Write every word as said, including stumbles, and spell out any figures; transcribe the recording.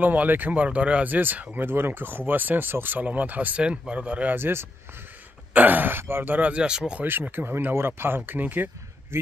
Салому алайкум, бародарои азиз. Умедворем, ки хуб ҳастен, соғ саломат ҳастен, бародарои азиз. Бародарои азиз, аз шумо хоҳиш мекунем, ҳамин навора паҳн кунем, ки.